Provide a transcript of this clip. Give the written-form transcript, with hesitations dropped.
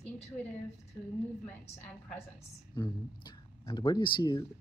Intuitive through movement and presence. Mm-hmm. And where do you see